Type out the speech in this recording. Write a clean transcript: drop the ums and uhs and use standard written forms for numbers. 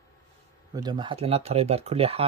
ܥܘܕܐ ܡܚܬܠܢ ܐ ܬܪܝ ܒܪ ܟܠܗ ܚܐ.